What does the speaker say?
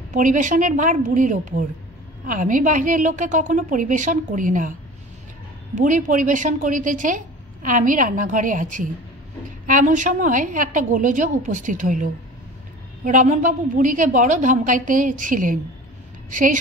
পরিবেশনের ভার বুড়ির ওপর। আমি বাহিরের লোককে কখনো পরিবেশন করি না। বুড়ি পরিবেশন করিতেছে, আমি রান্নাঘরে আছি। এমন সময় একটা গোলযোগ উপস্থিত হইল। রমণবাবু বুড়িকে বড় ধমকাইতেছিলেন। সেই।